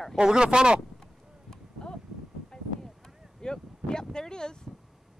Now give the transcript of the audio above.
Oh, look at the funnel. Oh, I see it. Yep, there it is.